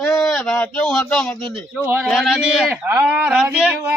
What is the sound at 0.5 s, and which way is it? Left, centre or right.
Speech, centre.